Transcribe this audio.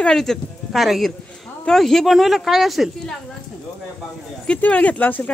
गाडीत कारागीर तेव्हा हे बनवायला काय असेल, किती वेळ घेतला असेल?